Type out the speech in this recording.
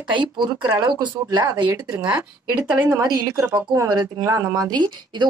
கை பொறுக்கிற அளவுக்கு சூட்டில் அதை எடுத்துருங்க. எடுத்தாலே இந்த மாதிரி இழுக்கிற பக்குவம் வருதுங்களா, அந்த மாதிரி இதை.